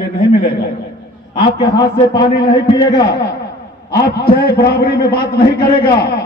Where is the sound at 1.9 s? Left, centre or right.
Centre.